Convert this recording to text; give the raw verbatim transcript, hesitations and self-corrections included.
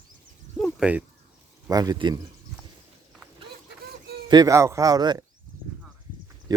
นู่นไป บ้านพี่ติน พี่ไปเอาข้าวด้วย